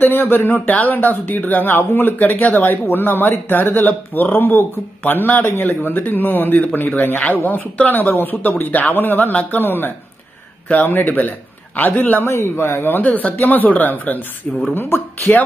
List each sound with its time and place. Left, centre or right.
0.0 s speech: left